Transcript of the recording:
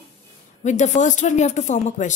With the first one, we have to form a question.